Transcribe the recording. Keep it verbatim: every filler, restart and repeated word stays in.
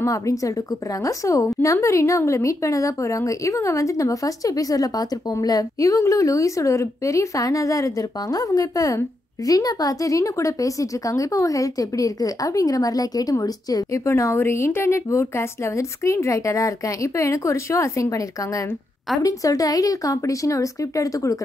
அப்படின்னு சொல்லிட்டு கூப்பிடுறாங்க. ஸோ நம்ம ரின்னு அவங்கள மீட் பண்ணதான் போறாங்க. இவங்க வந்து நம்ம ஃபர்ஸ்ட் எபிசோட்ல பார்த்திருப்போம்ல, இவங்களும் லூயிஸோட ஒரு பெரிய ஃபேனா தான் இருந்திருப்பாங்க. அவங்க இப்ப ரின்னை பார்த்து ரின்னு கூட பேசிட்டு இருக்காங்க. இப்போ உன் ஹெல்த் எப்படி இருக்கு அப்படிங்கிற மாதிரிலாம் கேட்டு முடிச்சுட்டு, இப்போ நான் ஒரு இன்டர்நெட் போட்காஸ்ட்ல வந்துட்டு ஸ்கிரீன் ரைட்டரா இருக்கேன், இப்போ எனக்கு ஒரு ஷோ அசைன் பண்ணிருக்காங்க அப்படின்னு சொல்லிட்டு ஐடியல் காம்படிஷன் ஒரு ஸ்கிரிப்ட் எடுத்து கொடுக்குறாங்க.